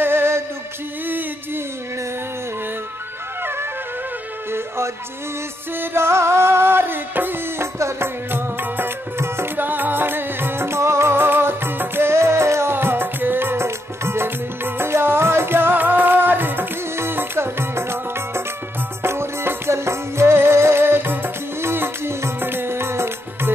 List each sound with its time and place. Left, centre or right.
0.0 s music: right
4.5 s music: right
8.3 s music: right